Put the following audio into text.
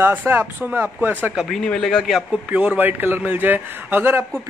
लासा एप्सो में आपको ऐसा कभी नहीं मिलेगा कि आपको pure white colour मिल जाए। अगर आपको